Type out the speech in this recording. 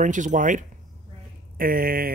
Inches wide. And